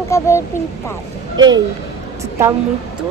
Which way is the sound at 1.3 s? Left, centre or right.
Centre.